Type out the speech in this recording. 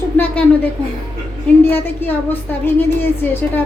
না কেন, দেখুন ইন্ডিয়াতে কি অবস্থা, ভেঙে দিয়েছে সেটা।